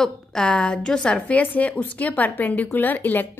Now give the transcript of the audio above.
जो सरफेस है उसके परपेंडिकुलर इलेक्ट्रिक।